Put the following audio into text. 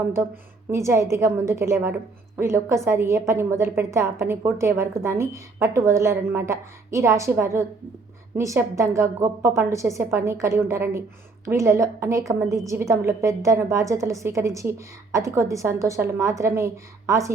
నిజాయితీగా ముందుకెళ్ళేవారు. వీళ్ళు ఒక్కసారి ఏ పని మొదలు పెడితే ఆ పని పూర్తయ్యే వరకు దాన్ని పట్టు వదలరనమాట. ఈ రాశి వారు నిశ్శబ్దంగా గొప్ప పనులు చేసే పని కలిగి ఉంటారండి. వీళ్ళలో అనేక మంది జీవితంలో పెద్ద బాధ్యతలు స్వీకరించి అతి కొద్ది సంతోషాలు మాత్రమే.